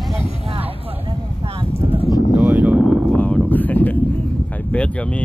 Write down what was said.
โดย โดย โดย บ่เอาดอก ไข่เป็ดก็มี